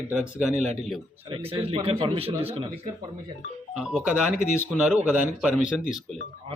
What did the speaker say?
Drugs కానీ ఇలాంటివి లేవు. Excise liquor permission తీసుకున్నారు. ఒకదానికి తీసుకున్నారు, ఒకదానికి పర్మిషన్ తీసుకోలేదు.